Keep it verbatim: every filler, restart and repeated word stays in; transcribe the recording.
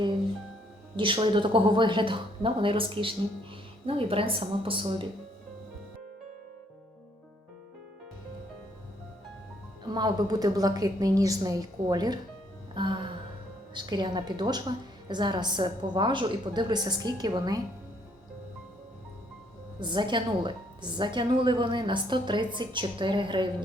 Дійшли до такого вигляду. Ну, вони розкішні. Ну і бренд саме по собі. Мав би бути блакитний ніжний колір, шкіряна підошва. Зараз поважу і подивлюся, скільки вони затягнули. Затягнули вони на сто тридцять чотири гривні.